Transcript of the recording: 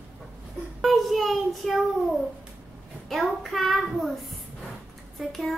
Ai, gente, é o Carros. Só que eu